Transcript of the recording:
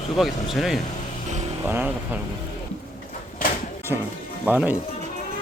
수박이 3,000원이네. 바나나도 팔고. 10,000원이네.